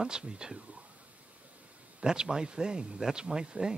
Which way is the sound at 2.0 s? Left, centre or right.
Centre.